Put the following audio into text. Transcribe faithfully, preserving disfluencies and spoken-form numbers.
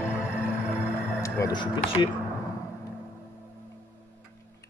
Vado su P C.